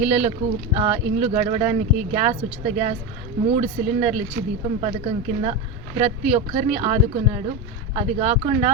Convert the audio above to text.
మహిళలకు ఇండ్లు గడవడానికి గ్యాస్, ఉచిత గ్యాస్ 3 సిలిండర్లు ఇచ్చి దీపం పథకం కింద ప్రతి ఒక్కరిని ఆదుకున్నాడు. అది కాకుండా.